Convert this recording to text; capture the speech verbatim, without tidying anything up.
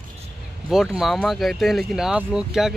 Boat मामा कहते हैं, लेकिन आप लोग क्या।